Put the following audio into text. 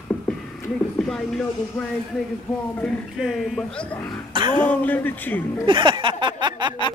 Niggas fighting over rings, niggas want me the king, but long live the chief.